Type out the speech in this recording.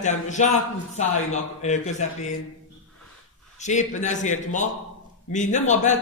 Zsákutcáinak közepén. És éppen ezért ma mi nem a